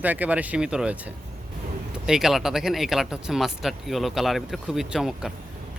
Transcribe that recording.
একেবারে সীমিত রয়েছে। তো এই কালারটা দেখেন, এই কালারটা হচ্ছে মাস্টার্ড ইয়েলো কালারের ভিতরে খুবই চমৎকার।